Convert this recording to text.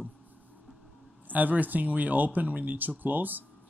Everything we open, we need to close.